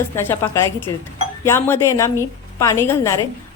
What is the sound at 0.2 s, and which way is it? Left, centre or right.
A woman's voice, centre.